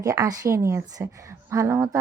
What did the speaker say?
আগে আসিয়ে নিয়েছে। ভালো মতো।